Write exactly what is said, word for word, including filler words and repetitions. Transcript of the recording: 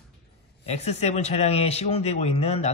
엑스 세븐 차량에 시공되고 있는.